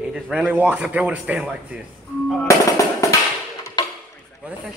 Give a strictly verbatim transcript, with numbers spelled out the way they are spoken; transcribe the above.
He just randomly walks up there with a stand like this. Well, that's